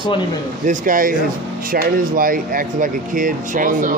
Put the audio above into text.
20 minutes. This guy has shined his light, acted like a kid, shining the